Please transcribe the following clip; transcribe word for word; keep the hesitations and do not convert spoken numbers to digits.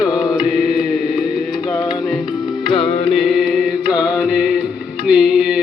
গানে গানে গানে নিয়ে।